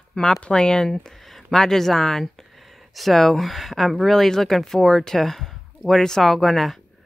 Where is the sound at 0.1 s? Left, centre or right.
Centre.